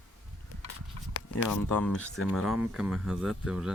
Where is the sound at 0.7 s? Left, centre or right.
Left.